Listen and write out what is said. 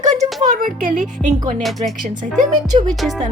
కొంచెం ఫార్వర్డ్కి వెళ్ళి ఇంకొన్ని అట్రాక్షన్స్ అయితే మీకు చూపించేస్తాను.